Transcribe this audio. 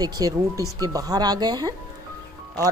देखिए रूट इसके बाहर आ गए हैं। और